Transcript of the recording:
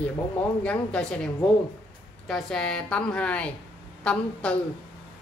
Bốn món gắn cho xe đèn vuông, cho xe 82, 84.